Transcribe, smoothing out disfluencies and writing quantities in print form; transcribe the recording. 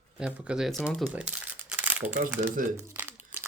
To ja pokazuję, co mam tutaj. Pokaż dezy.